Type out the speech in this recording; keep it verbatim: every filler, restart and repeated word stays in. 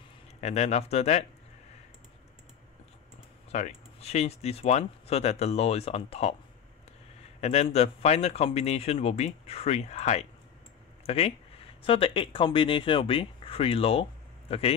And then after that, sorry, change this one so that the low is on top. And then the final combination will be three high. Okay, so the eight combination will be three low, okay.